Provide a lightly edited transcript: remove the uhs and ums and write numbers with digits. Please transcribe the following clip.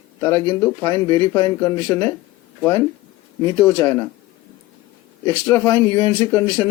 তারা কিন্তু fine, very fine কন্ডিশনে কয়েন নিতেও চায় না। Extra fine UNC কন্ডিশনে।